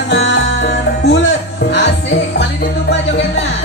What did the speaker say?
Bulat asik paling itu Pak jogetna.